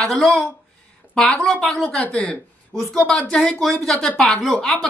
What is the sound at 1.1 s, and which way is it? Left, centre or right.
Speech, centre.